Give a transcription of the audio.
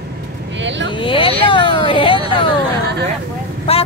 Hello, hello, hello. Para